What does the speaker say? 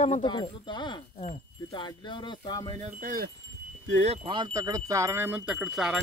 काय म्हणतो तुम्ही? आटलं होता. तिथं आटल्यावर 6 महिन्यात काय ते खोंड तकडं चारा नाही म्हणून तकडं चारा.